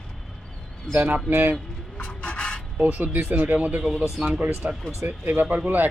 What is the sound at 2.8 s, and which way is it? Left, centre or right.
Speech, right.